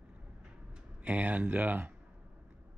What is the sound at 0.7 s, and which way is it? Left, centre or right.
Speech, right.